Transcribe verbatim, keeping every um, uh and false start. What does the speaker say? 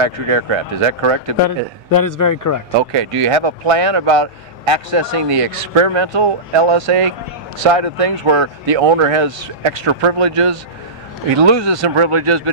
Manufactured aircraft. Is that correct? That is, that is very correct. Okay. Do you have a plan about accessing the experimental L S A side of things where the owner has extra privileges? He loses some privileges, but